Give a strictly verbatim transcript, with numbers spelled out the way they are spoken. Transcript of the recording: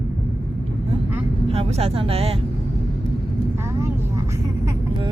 หาผู้สาวทางไหน เอาให้นี่ล่ะ เบ